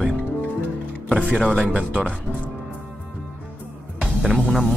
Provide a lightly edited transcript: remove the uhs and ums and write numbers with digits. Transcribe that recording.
Prefiero a la inventora. Tenemos una